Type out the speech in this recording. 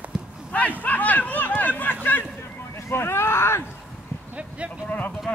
Hey, back in, get back in! This one. I've got run, I've got run.